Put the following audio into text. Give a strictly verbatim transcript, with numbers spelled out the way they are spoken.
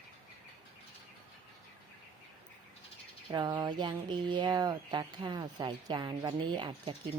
รออย่างเดียวตักข้าวใส่จานวันนี้อาจจะกิน